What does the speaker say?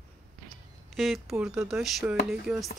Evet, burada da şöyle göster.